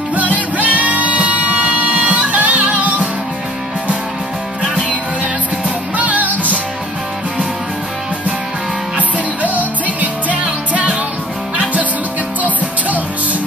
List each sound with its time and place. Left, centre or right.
0.1 s music: right
5.9 s music: right
8.9 s music: right